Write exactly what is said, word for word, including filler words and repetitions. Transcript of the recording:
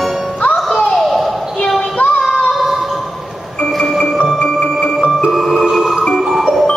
Okay, here we go!